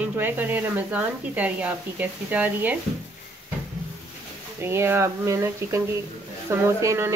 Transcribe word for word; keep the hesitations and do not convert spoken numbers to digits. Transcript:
Enjoy कर रहे हैं। रमज़ान की तैयारी आपकी कैसी जा रही है? तो ये अब मैंने चिकन की समोसे इन्होंने।